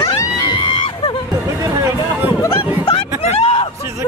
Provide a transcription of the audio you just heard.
Look at her. What the fuck, no! She's